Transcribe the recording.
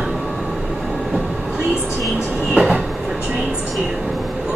Please change here for trains to.